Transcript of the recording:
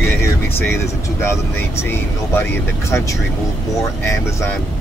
You're gonna hear me say this in 2018, nobody in the country moved more Amazon.